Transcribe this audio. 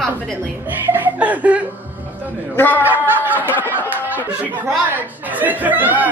Confidently. I've done it. She cried. She cried.